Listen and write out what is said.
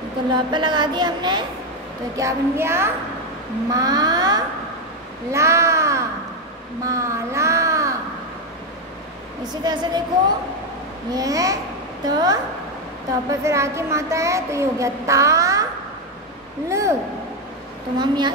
तो ल पे लगा दिया हमने, तो क्या बन गया? मा ला, माला। इसी तरह से देखो ये है त, त पर फिर आ की मात्रा है तो ये हो गया ता ल। तो हम यहाँ।